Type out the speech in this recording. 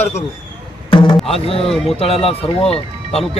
करू. आज मोताळ्याला सर्व तालुक्या.